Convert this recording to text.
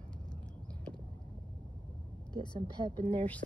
Get some pep in their